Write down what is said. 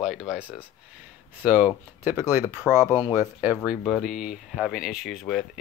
Flight devices. So typically the problem with everybody having issues with